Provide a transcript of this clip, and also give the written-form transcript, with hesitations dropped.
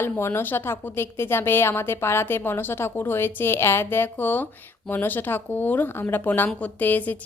মনসা ঠাকুর দেখতে যাবে, আমাদের পাড়াতে মনসা ঠাকুর হয়েছে। দেখো মনসা ঠাকুর, আমরা প্রণাম করতে এসেছি।